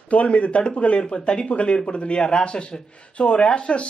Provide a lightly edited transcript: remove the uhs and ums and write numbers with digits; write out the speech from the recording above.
தோல் மீது தடிப்புகள் ஏற்படுது இல்லையா, rashes. So rashes.